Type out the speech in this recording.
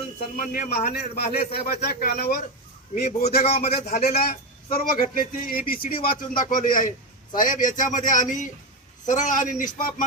सन्मान्य महाले साहेबाच्या कानावर मी बोधेगावमध्ये झालेल्या सर्व घटनेची ABCD वाचून दाखवली आहे. साहेब, याच्यामध्ये आम्ही सरळ आणि निष्पाप.